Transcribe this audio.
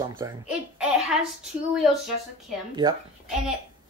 Something. It has two wheels just like him. Yep. And it.